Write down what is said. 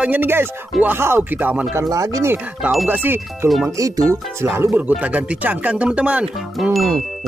Nih guys. Wow, kita amankan lagi nih. Tahu nggak sih, kelomang itu selalu bergonta-ganti cangkang teman-teman.